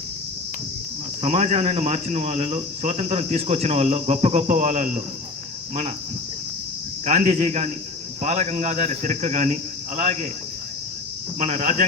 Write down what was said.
సమాజాన్ని మార్చిన వాళ్ళలో, స్వాతంత్రం తీసుకొచ్చిన వాళ్ళలో, గొప్ప గొప్ప వాళ్ళల్లో మన గాంధీజీ కానీ, బాలగంగాధర తిలక్ కానీ, అలాగే మన రాజ్యాంగ.